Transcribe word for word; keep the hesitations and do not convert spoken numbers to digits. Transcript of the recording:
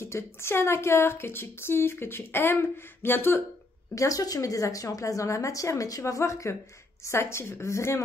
Qui te tiennent à cœur, que tu kiffes, que tu aimes. Bientôt, bien sûr, tu mets des actions en place dans la matière, mais tu vas voir que ça active vraiment.